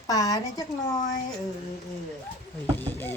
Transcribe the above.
ปลาเนี่ยจักหน่อย เออ เออ เออ